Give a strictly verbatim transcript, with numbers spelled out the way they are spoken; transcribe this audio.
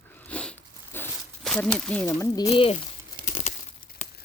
ชนิดนี้น่ะมันดี